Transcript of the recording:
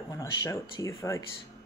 When I show it to you folks.